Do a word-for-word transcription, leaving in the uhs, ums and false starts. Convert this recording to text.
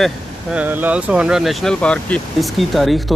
लाल सुहानरा national park की। इसकी तारीख तो।